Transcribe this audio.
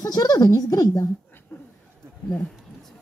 Sacerdote mi sgrida. Allora.